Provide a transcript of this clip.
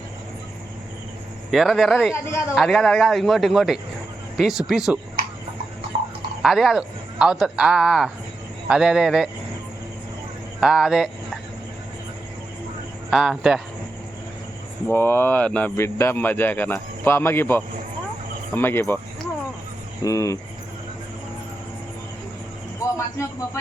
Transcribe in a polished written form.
ఎర్రది ఎర్రది. అది కాదు, అది కాదు, ఇంకోటి ఇంకోటి. పీసు పీసు. అది కాదు, అవుతుంది. అదే అదే అదే, అదే. తే. ఓ నా బిడ్డ మజాకనా. పో అమ్మకి పో, అమ్మకి పో.